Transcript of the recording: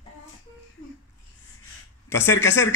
Está cerca, cerca.